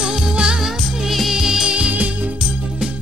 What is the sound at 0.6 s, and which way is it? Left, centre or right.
Music, centre.